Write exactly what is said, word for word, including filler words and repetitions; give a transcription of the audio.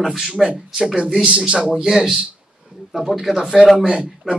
Να αυξήσουμε τις επενδύσεις, εξαγωγές. Να πω ότι καταφέραμε να